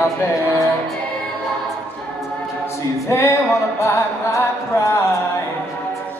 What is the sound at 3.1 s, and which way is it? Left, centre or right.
Music, left.